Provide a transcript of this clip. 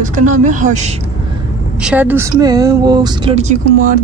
उसका नाम है हश। शायद उसमें वो उस लड़की को मार।